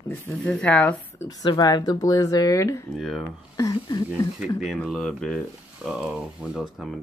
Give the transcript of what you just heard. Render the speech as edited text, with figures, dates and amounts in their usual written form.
This is his house. Survived the blizzard. Yeah. Getting kicked in a little bit. Uh-oh, windows coming.